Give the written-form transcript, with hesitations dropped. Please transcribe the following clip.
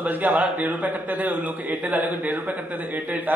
बच गया हमारा 1.5 रुपये कटते थे, उन लोग के एयरटेल वाले को 1.5 रुपये कटते थे, एयरटेल।